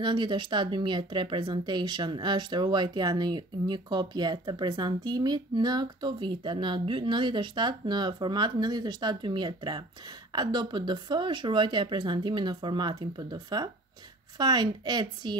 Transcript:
97-2003 presentation është ruajtja në një kopje të prezantimit në këto vite, në 97, në formatin 97-2003. Adobe PDF është ruajtja e prezantimit në formatin PDF. Find Etsy.